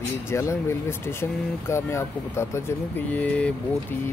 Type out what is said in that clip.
ये Jhelum railway station का मैं आपको बताता चलूँ कि ये बहुत ही